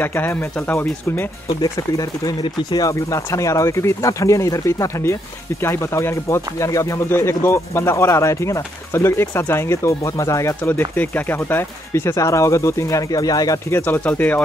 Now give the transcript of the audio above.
क्या क्या है। मैं चलता हूँ अभी स्कूल में। तो देख सकते हो इधर पे जो है मेरे पीछे अभी उतना अच्छा नहीं आ रहा होगा क्योंकि इतना ठंडी है ना इधर पे, इतना ठंडी है कि क्या ही बताऊँ, यानी कि बहुत, यानी कि अभी हम लोग जो एक दो बंदा और आ रहा है, ठीक है ना, सभी लोग एक साथ जाएंगे तो बहुत मज़ा आएगा। चलो देखते हैं क्या क्या होता है। पीछे से आ रहा होगा 2-3, यानी कि अभी आएगा, ठीक है। चलो चलते हैं। और।